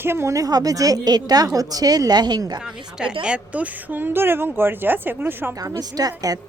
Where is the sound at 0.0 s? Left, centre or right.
Right.